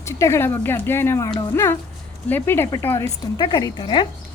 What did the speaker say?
ಚಿಟ್ಟೆಗಳ ಬಗ್ಗೆ ಅಧ್ಯಯನ ಮಾಡೋರನ್ನ ಲೆಪಿಡಾಪ್ಟರಿಸ್ಟ್ ಅಂತ ಕರೀತಾರೆ.